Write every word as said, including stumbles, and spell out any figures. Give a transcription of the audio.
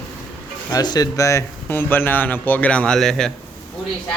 હર્ષિતભાઈ, શું બનાવવાનો પ્રોગ્રામ હાલે છે? પૂરી.